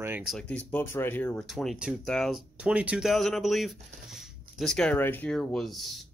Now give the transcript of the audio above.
Ranks. Like these books right here were 22,000, I believe. This guy right here was